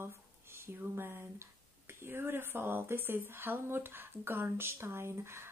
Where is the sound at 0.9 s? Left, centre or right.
Right.